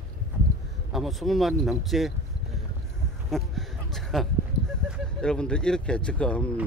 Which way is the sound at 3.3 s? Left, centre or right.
Centre.